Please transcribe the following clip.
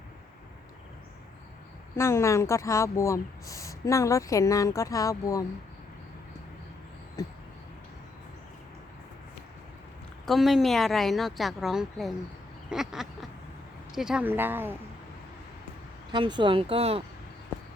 นั่งนานก็เท้าบวม นั่งรถเข็นนานก็เท้าบวม ก็ไม่มีอะไรนอกจากร้องเพลง ที่ทำได้ ทำสวนก็